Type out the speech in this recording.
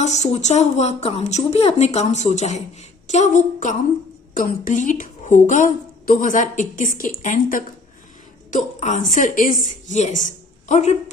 सोचा हुआ काम, जो भी आपने काम सोचा है, क्या वो काम कंप्लीट होगा 2021 के एंड तक? तो answer is yes. और।